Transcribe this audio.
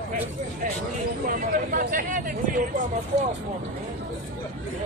Hey, when you gonna find my cross for me, man?